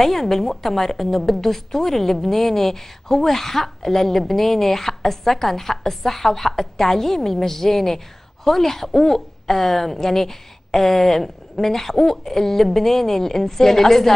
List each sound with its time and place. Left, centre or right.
0.0 s a woman's voice: centre